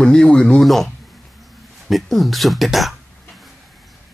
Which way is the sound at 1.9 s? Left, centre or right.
Centre.